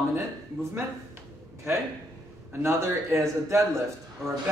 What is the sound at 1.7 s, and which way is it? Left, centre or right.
A man's voice, right.